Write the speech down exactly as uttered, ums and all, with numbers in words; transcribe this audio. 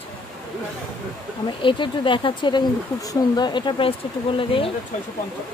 আমি এটা একটু দেখাচ্ছি, এটা কিন্তু খুব সুন্দর। এটা প্রাইসটা একটু বলে দিই। ছয়শো পঞ্চাশ।